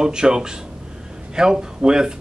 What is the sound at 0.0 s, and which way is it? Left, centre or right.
Speech, centre.